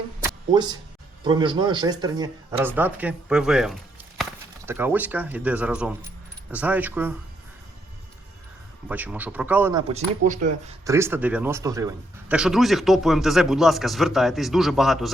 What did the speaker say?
Ось проміжної шестерні роздатки ПВМ. Ось така оська йде заразом з гаєчкою. Бачимо, що прокалена, по ціні коштує 390 гривень. Так що, друзі, хто по МТЗ, будь ласка, звертайтесь, дуже багато.